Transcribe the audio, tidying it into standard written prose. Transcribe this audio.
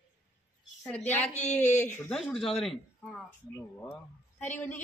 सर्दियां की। सर्दियां की सूट चाल रही? हाँ। अरे वाह। हरी बनी।